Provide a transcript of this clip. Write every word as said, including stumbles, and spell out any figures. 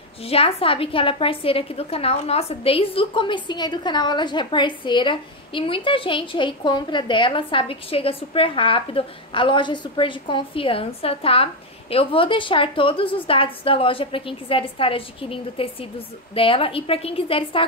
já sabe que ela é parceira aqui do canal. Nossa, desde o comecinho aí do canal ela já é parceira. E muita gente aí compra dela, sabe que chega super rápido, a loja é super de confiança, tá? Eu vou deixar todos os dados da loja pra quem quiser estar adquirindo tecidos dela e pra quem quiser estar